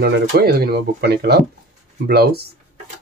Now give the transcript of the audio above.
இன்னொன்று இருக்கும். எது வேணுமோ புக் பண்ணிக்கலாம். ப்ளவுஸ்.